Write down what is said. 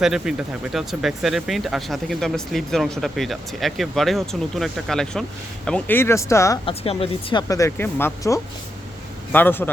সাইডের প্রিন্টটা থাকবে, এটা হচ্ছে ব্যাক সাইডের প্রিন্ট, আর সাথে কিন্তু আমরা স্লিভসের অংশটা পেয়ে যাচ্ছি। একেবারে হচ্ছে নতুন একটা কালেকশন। এবং এই ড্রেসটা আজকে আমরা দিচ্ছি আপনাদেরকে মাত্র 1200 টাকা।